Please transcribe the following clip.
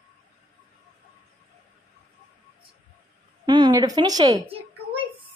ఇటు ఫినిష్ చేయి.